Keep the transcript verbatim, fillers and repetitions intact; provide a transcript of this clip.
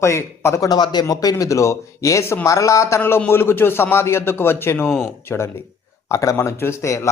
ముప్పై పదకొండవ అధ్యాయం ముప్పై ఎనిమిదిలో యేసు మరలా తనలో మూలుగుచు సమాధి యొద్దకు వచ్చెను. చూడండి, అక్కడ మనం చూస్తే.